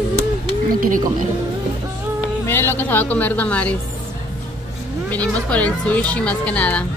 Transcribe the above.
No quiere comer. Miren lo que se va a comer Damaris. Venimos por el sushi más que nada.